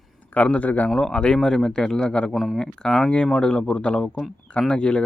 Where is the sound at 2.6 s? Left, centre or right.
Centre.